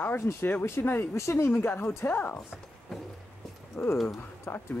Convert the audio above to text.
Hours and shit. We shouldn't even got hotels. Ooh, talk to me.